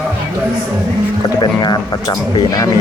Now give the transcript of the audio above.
ก็จะเป็นงานประจำปีนะฮะมี